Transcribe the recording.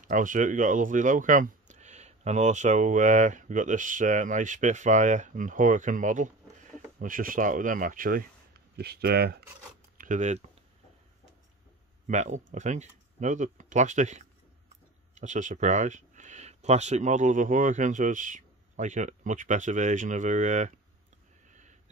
Out of it, we got a lovely Locom, and also we got this nice Spitfire and Hurricane model. Let's just start with them actually. Just so they're metal, I think. No, the plastic. That's a surprise. Plastic model of a Hurricane, so it's like a much better version of a